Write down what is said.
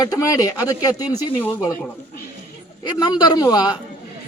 Cut ಮಾಡಿ ಅದಕ್ಕೆ ತಿನ್ನಿಸಿ ನೀವು ಬಳ್ಕೊಳ್ಳೋದು. ಇದು ನಮ್ಮ ಧರ್ಮವಾ?